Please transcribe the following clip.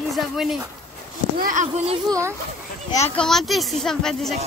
Vous abonner. Ouais, abonnez-vous, hein. Et à commenter si ça ne pas déjà.